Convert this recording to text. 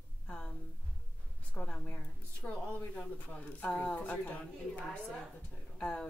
Scroll down where? Scroll all the way down to the bottom of the screen because you're done and you're going to save the title. Oh,